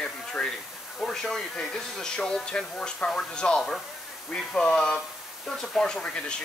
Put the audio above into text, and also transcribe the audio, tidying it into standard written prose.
Champion Trading. What we're showing you today, this is a Sholl 10 horsepower dissolver. We've done some partial reconditioning.